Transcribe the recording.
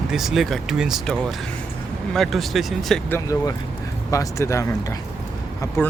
दिसले का twins tower? Metro स्टेशनच्या एकदम जवळ, 5 ते 10 मिनटं. हा पूर्ण.